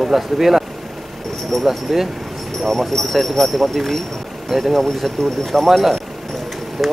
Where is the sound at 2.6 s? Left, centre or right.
Centre.